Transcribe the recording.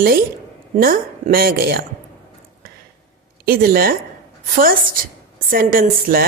இல்லை, ந மே கயா. இதில் ஃபர்ஸ்ட் சென்டென்ஸில்.